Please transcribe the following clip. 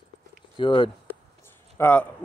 Good.